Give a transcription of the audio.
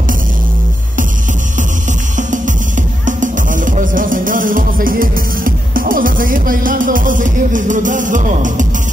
Órale, pues, señores, vamos a seguir bailando, vamos a seguir disfrutando.